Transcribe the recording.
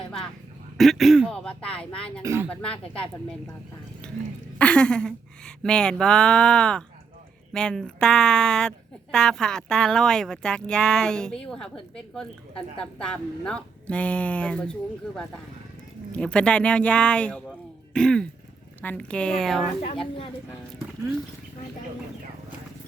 ว่าพ่อว่าตายมายังเนาะบัดมาใกล้ๆเพิ่นแม่นบ่าวตาย แม่นบ่แม่นตาตาผาตาลอยบ่จักยาย น้องบิวค่ะเพิ่นเป็นคนอันต่ำๆเนาะ แม่ เพิ่นบ่สูงคือบ่าวตาย เดี๋ยวเพิ่นได้แนวยาย แม่น มันแก้ว จะเอาเมียดิ หืม มาจะเอาเมีย